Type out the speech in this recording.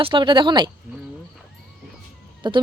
আসলাম, এটা দেখো নাই? তো তুমি।